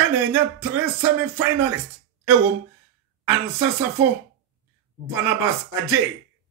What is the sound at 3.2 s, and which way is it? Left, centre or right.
Speech, centre.